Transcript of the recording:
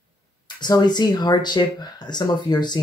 So we see hardship. Some of you are seeing.